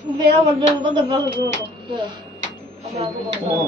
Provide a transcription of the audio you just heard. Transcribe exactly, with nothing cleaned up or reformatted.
Belə var, burada da.